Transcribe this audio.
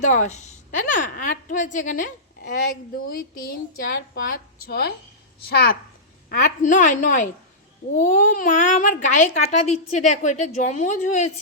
10, তাই না? 8 হয়েছে এখানে। 1 2 3 4 5 6 7 8 9 9। ও মা, আমার গায়ে কাটা দিচ্ছে। দেখো এটা যমজ হয়েছে।